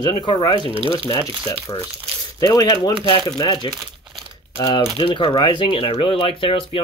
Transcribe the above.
Zendikar Rising, the newest Magic set first. They only had one pack of Magic, Zendikar Rising, and I really like Theros Beyond.